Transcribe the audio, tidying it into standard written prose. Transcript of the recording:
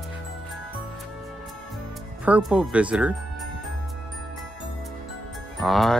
Purple visitor.